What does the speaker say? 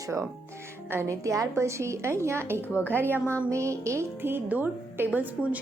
છો. અને ત્યાર પછી અહીંયા એક વઘારિયામાં મેં 1થી 1.5 ટેબલ સ્પૂન.